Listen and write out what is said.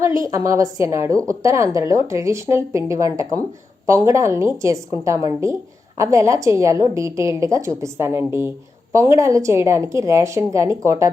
దీపావళి అమావాస్య నాడు ఉత్తరాంధ్రలో ట్రెడిషనల్ పిండి వంటకం పొంగడాల్ని చేసుకుంటామండి. అవి ఎలా చేయాలో డీటెయిల్డ్గా చూపిస్తానండి. పొంగడాలు చేయడానికి రేషన్ కానీ కోటా.